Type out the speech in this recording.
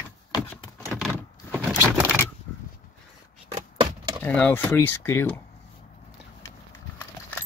And now free screw.